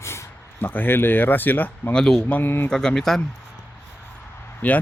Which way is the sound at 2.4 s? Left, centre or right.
Left.